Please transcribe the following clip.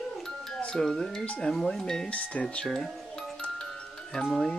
So there's Emily Mae Stitcher. Emily